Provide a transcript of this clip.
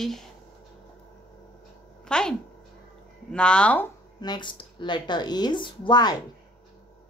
Fine. Now next letter is Y.